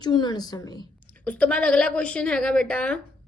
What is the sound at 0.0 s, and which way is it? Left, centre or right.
Speech, centre.